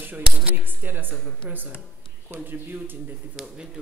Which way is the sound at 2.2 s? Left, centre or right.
Right.